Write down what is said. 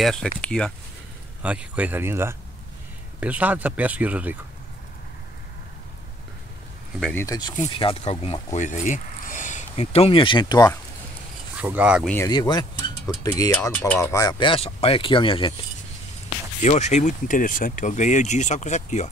Peça aqui, ó. Olha que coisa linda, ó. Pesada essa peça aqui, Rodrigo. O Belinho tá desconfiado com alguma coisa aí. Então, minha gente, ó. Vou jogar a aguinha ali agora. Eu peguei água pra lavar a peça. Olha aqui, ó, minha gente. Eu achei muito interessante. Eu ganhei o dia só com isso aqui, ó.